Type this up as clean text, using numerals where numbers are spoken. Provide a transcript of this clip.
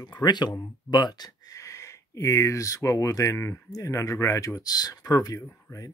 Curriculum, but is well within an undergraduate's purview, right?